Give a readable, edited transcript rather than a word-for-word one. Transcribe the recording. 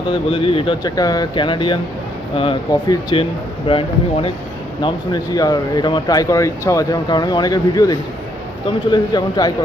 তাদের বলে দিই, এটা হচ্ছে একটা ক্যানাডিয়ান কফির চেন ব্র্যান্ড। আমি অনেক নাম শুনেছি আর এটা আমার ট্রাই করার ইচ্ছাও আছে, কারণ আমি অনেকের ভিডিও দেখেছি। তো আমি চলে এসেছি এখন ট্রাই করার।